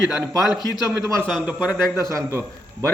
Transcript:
आणि पालखीचं मी तुम्हाला सांगतो, परत एकदा सांगतो.